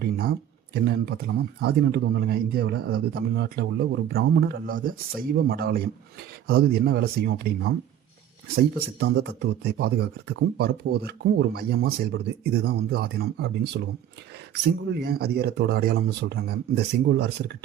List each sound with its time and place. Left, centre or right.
0.0 s speech: right
9.0 s speech: right